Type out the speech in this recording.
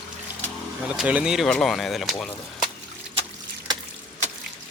നല്ല തെളിനീര് വെള്ളമാണ് ഏതായാലും പോകുന്നത്.